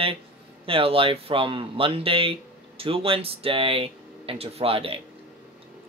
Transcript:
Live from Monday to Wednesday and to Friday.